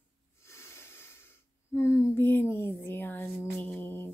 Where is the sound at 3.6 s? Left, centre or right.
Left.